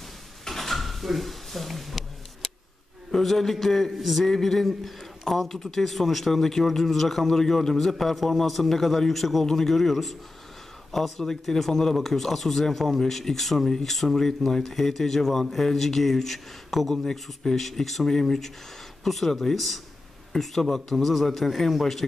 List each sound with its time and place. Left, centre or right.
0.5 s a sound: centre
3.1 s a man's voice: centre
4.3 s a man's voice: centre
5.5 s speech: centre
5.8 s a man's voice: centre
9.8 s a man's voice: centre
11.1 s speech: centre
16.9 s speech: centre